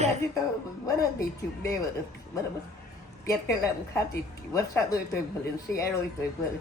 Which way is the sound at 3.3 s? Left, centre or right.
Centre.